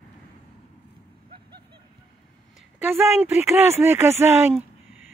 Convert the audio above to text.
Казань, прекрасная Казань.